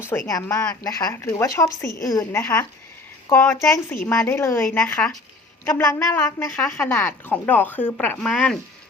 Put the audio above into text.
สวยงามมากนะคะ หรือว่าชอบสีอื่นนะคะ ก็แจ้งสีมาได้เลยนะคะกำลังน่ารักนะคะ ขนาดของดอกคือประมาณ